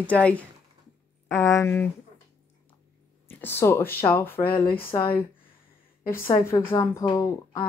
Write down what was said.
Day sort of shelf really. So if, say for example,